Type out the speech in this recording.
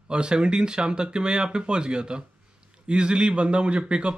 और 17 शाम तक के मैं यहाँ पे पहुँच गया था। ईजिली बंदा मुझे पिकअप।